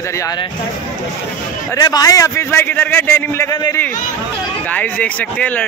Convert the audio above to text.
इधर जा रहे हैं। अरे भाई हफीज भाई किधर गए? डेनिम लेकर मेरी। गाइस देख सकते हैं।